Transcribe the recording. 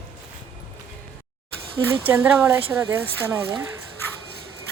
ಇಲ್ಲಿ ಚಂದ್ರಮೌಳೇಶ್ವರ ದೇವಸ್ಥಾನ ಇದೆ.